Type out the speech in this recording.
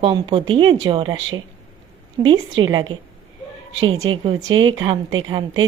Comp দিয়ে জ্বর আসে, বিশ্রী লাগে। সেজে গুজে ঘামতে ঘামতে।